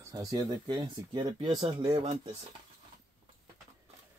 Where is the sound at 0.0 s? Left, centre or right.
Right.